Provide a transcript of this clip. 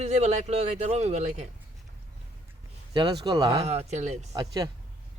যে বেলা এক লগে খাইতে পারবো আমি বেলায় খাই। চ্যালেঞ্জ করলা? হ্যাঁ, চ্যালেঞ্জ। আচ্ছা।